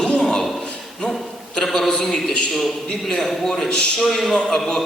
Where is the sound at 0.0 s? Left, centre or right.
Left.